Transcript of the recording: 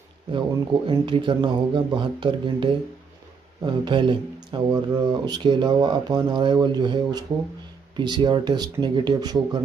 उनको एंट्री करना होगा 72 घंटे पहले। और उसके अलावा अपॉन अराइवल जो है उसको PCR test negative show करना।